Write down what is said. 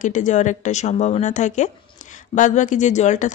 কেটে যাওয়ার একটা সম্ভাবনা থাকে। বাদবাকি যে জলটা